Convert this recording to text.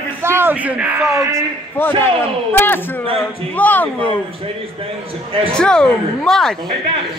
Thousand folks for that Ambassador Long Roof. Too much.